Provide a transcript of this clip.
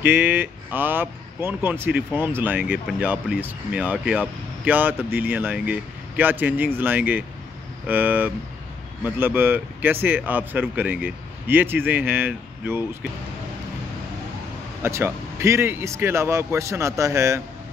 कि आप कौन कौन सी रिफॉर्म्स लाएंगे पंजाब पुलिस में आके, आप क्या तब्दीलियाँ लाएंगे, क्या चेंजिंग्स लाएंगे, मतलब कैसे आप सर्व करेंगे, ये चीज़ें हैं जो उसके। अच्छा, फिर इसके अलावा क्वेश्चन आता है।